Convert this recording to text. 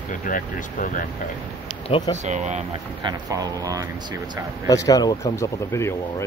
The director's program cut. Okay. So I can kind of follow along and see what's happening. That's kind of what comes up on the video wall, right?